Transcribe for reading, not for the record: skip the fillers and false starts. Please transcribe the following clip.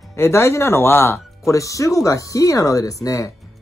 大事なのは、これ主語が he なのでですね、